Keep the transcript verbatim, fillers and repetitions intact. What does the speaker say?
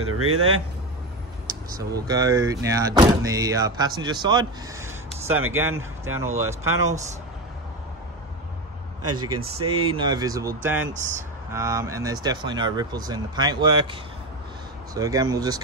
The rear there. So we'll go now down the uh, passenger side. Same again, down all those panels. As you can see, no visible dents, um, and there's definitely no ripples in the paintwork. So again, we'll just